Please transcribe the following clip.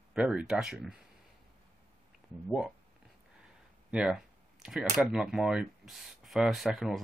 Very dashing. What? Yeah. I think I said in like my first, second or